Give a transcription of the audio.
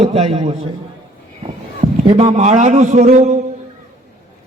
બતાવ્યો છે. એમાં માળાનું સ્વરૂપ.